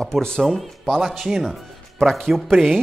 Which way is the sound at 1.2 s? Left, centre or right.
Centre.